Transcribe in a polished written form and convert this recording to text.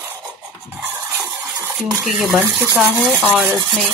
क्योंकि ये बन चुका है और इसमें।